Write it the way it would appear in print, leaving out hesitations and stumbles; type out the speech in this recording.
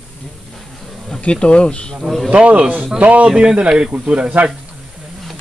Aquí todos. Todos viven de la agricultura, exacto.